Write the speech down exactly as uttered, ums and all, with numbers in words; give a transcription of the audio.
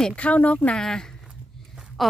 เห็นข้าวนอกนา อ